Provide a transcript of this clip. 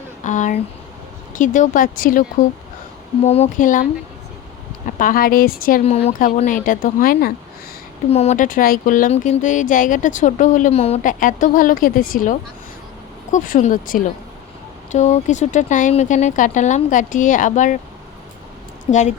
আর খিদেও পাচ্ছিল খুব, মোমো খেলাম। আর পাহাড়ে এসছি আর মোমো খাবো না, এটা তো হয় না। একটু মোমোটা ট্রাই করলাম, কিন্তু এই জায়গাটা ছোট হলে মোমোটা এত ভালো খেতে ছিল, খুব সুন্দর ছিল। তো কিছুটা টাইম এখানে কাটালাম, কাটিয়ে আবার গাড়ি।